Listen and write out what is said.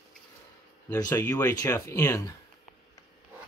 There's a UHF in.